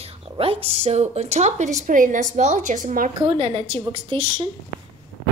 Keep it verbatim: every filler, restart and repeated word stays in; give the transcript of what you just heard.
Alright, so on top it is plain as well, just a marcode and a T workstation.